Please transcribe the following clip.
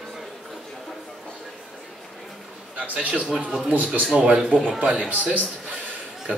Так, сейчас будет вот музыка с нового альбома «Палимпсест».